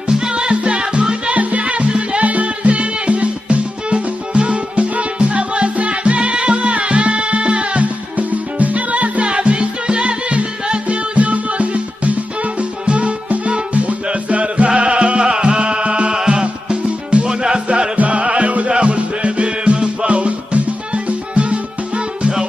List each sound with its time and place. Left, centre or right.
0.1 s music: right
1.3 s music: right
17.9 s music: right